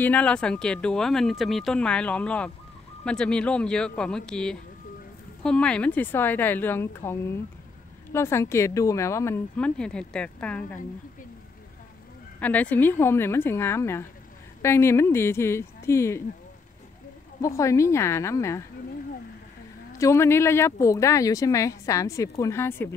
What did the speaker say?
นะเราสังเกตดูว่ามันจะมีต้นไม้ล้อมรอบ มันจะมีร่มเยอะกว่าเมื่อกี้ ฮ่มไม้มันสิซอยได้เรื่องของ เราสังเกตดูแหมว่ามันเห็นให้แตกต่างกัน อันใดสิมีฮ่มเนี่ยมันสิงามแหมแปลงนี้มันดีที่บ่ค่อยมีหญ้านำแหม จุ๋มอันนี้ระยะปลูกได้อยู่ใช่ไหม30 คูณ 50